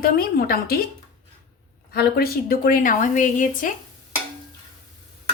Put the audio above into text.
আমি মোটামুটি ভালো করে সিদ্ধ করে নেওয়া হয়ে গিয়েছে।